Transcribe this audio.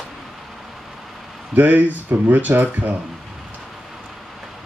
Days from which I've come.